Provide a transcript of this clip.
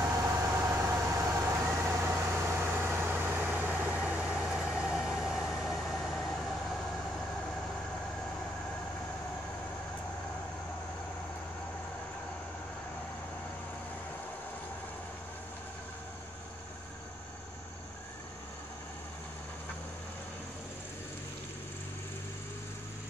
(no speech)